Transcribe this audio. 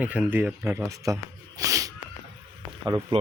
এখান দিয়ে আপনার রাস্তা, আরও প্লট।